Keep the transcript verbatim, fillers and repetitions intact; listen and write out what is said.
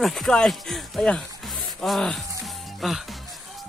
My God. Aya. Ah. Ah.